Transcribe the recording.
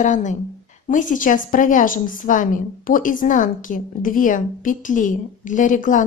Стороны. Мы сейчас провяжем с вами по изнанке 2 петли для реглан.